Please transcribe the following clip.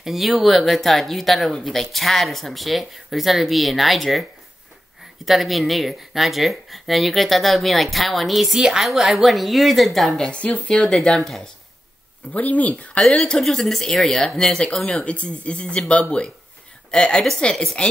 And you would have thought, you thought it would be like Chad or some shit. Or you thought it'd be in Niger. You thought it'd be in Niger. And then you could thought that would be like Taiwanese. See, I wouldn't. You're the dumb test. You failed the dumb test. What do you mean? I literally told you it was in this area, and then it's like, oh no, it's in Zimbabwe. I just said it's